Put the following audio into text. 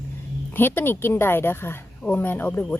เห็ดตัวนี้กินได้เด้อค่ะ Old Man of the Wood.